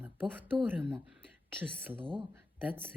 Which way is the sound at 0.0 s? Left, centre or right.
Centre.